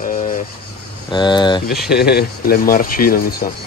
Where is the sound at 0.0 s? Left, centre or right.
Left.